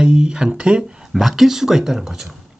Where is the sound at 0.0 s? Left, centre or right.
Centre.